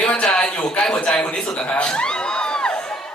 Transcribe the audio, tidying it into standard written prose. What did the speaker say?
ที่มันจะอยู่ใกล้หัวใจคุณที่สุดนะครับ